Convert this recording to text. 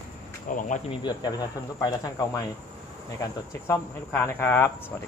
ก็หวังว่าจะมีประโยชน์แก่ประชาชนทั่วไปและช่างเก่าใหม่ ในการตรวจเช็คซ่อมให้ลูกค้านะครับสวัสดี